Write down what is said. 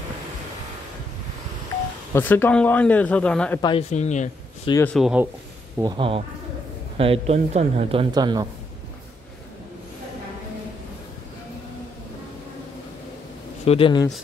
我是观光列车长的111年10月15号，海端站，海端站哦。10:04。